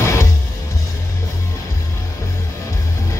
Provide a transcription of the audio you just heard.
(no speech)